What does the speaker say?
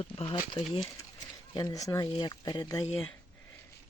Тут багато є. Я не знаю, як передає.